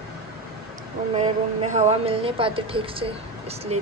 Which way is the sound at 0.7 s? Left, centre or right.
Right.